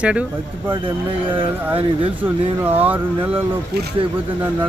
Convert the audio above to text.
Pattipati MLA ఆయనకు తెలుసు, నేను 6 నెలల్లో పూర్తి అయిపోతే నన్ను.